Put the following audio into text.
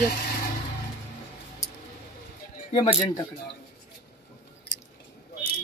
ये magenta colour.